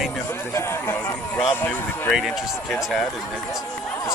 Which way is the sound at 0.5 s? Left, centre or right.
Left.